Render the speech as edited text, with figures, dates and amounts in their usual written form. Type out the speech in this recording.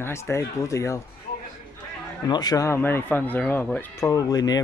Nice day, bloody hell. I'm not sure how many fans there are, but it's probably near.